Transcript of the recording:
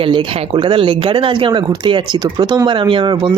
Lake, হ্যাঁ, কলকাতার lake garden আজকে আমরা ঘুরতে যাচ্ছি। তো প্রথমবার আমি আমার বন্ধু।